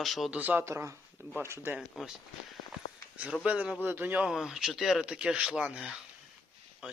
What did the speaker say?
Нашого дозатора, бачу, де він, ось. Зробили ми були до нього 4 таких шланги. Ось.